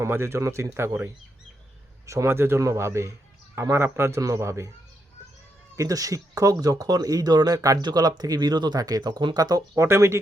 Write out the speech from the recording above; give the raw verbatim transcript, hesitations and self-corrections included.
সমাজের জন্য চিন্তা করে, সমাজের জন্য ভাবে, আমার আপনার জন্য ভাবে। কিন্তু শিক্ষক যখন এই ধরনের কার্যকলাপ থেকে বিরত থাকে, তখনকার তো অটোমেটিক।